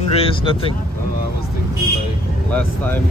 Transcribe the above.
Raise nothing. No, I was thinking like last time.